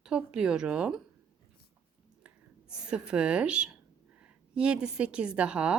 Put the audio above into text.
Topluyorum. 0, 7, 8 daha.